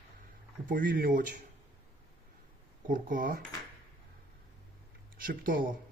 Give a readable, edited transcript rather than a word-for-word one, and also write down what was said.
Уповільнювач курка. Шептало.